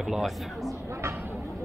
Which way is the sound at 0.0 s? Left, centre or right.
Centre.